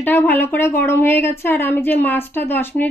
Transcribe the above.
এটাও ভালো করে গরম হয়ে গেছে। আর আমি যে মাছটা 10 মিনিট